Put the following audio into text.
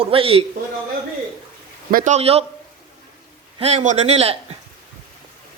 ไว้อีก เปิดออกแล้วพี่ ไม่ต้องยก แห้งหมดเดี๋ยวนี้แหละ